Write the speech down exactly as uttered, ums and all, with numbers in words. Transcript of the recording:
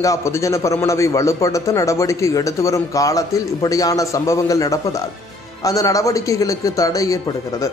பொதுஜன பெரமுனவை வலுப்படுத்த நடவடிக்கை எடுத்து வரும் காலத்தில் இப்படியான சம்பவங்கள் நடப்பதால் அந்த நடவடிக்கைகளுக்கு தடை ஏற்படுகிறது.